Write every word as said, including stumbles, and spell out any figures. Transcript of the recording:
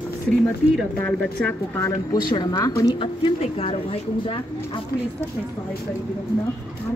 श्रीमती र बालबच्चाको पालन पोषणमा पनि अत्यन्तै गाह्रो भएको हुँदा आफूले सक्ने सहयोग गरिदिनु हुन।